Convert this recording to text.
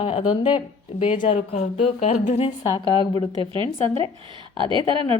ಅದೊಂದೇ ಬೇಜಾರು, ಕರೆದು ಕರೆದೇ ಸಾಕಾಗ್ಬಿಡುತ್ತೆ ಫ್ರೆಂಡ್ಸ್. ಅಂದರೆ ಅದೇ ಥರ.